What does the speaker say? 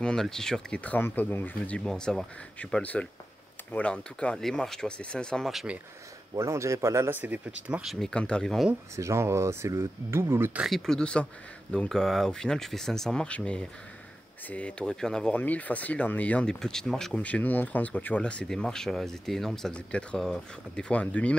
Le monde a le t-shirt qui est trempe, donc je me dis bon, ça va, je suis pas le seul. Voilà, en tout cas, les marches, tu vois, c'est 500 marches, mais bon, là, on dirait pas, là, c'est des petites marches, mais quand tu arrives en haut, c'est genre, c'est le double ou le triple de ça. Donc, au final, tu fais 500 marches, mais t'aurais pu en avoir 1000 facile en ayant des petites marches comme chez nous en France, quoi. Tu vois, là, c'est des marches, elles étaient énormes, ça faisait peut-être des fois un demi-mètre.